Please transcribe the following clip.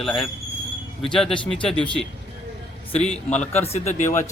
आहेत. विजयादशमीच्या दिवशी श्री मलकारसिद्ध देवाची.